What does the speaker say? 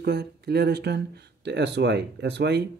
Square. Clear है student? तो SY।